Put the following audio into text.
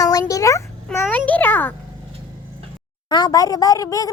ಮಾವಂದಿರ, ಮಾವಂದಿರ. ಹಾ, ಬರ್ರಿ ಬರ್ರಿ ಬೀಗ್ರ.